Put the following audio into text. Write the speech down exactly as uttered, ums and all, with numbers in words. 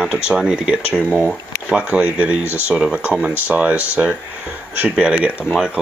It, so I need to get two more. Luckily these are sort of a common size, so I should be able to get them locally.